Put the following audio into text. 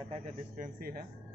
का डिस्पेंसरी है।